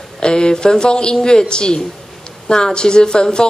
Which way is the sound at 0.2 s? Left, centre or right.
Left.